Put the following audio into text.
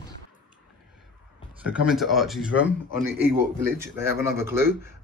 So coming to Archie's room on the Ewok Village, they have another clue.